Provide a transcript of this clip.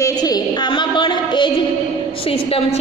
છે. આમાં પણ એ જ સિસ્ટમ છે.